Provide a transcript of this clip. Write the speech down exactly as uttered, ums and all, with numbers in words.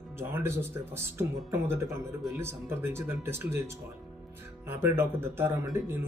Jaundice వస్తే first మొట్టమొదటిగా మీరు వెళ్ళి సంప్రదించి దాన్ని టెస్టులు చేయించుకోవాలి. నా పేరు డాక్టర్ దత్తారాం అండి. నేను.